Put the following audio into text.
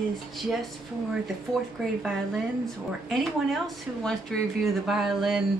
Is just for the fourth grade violins or anyone else who wants to review the violin.